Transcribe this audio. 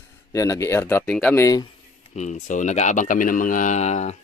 Yun, nag-airdrop din kami. So nag-aabang kami ng mga